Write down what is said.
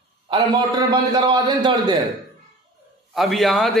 अरे मोटर बंद करवा दे थोड़ी देर। अब यहाँ।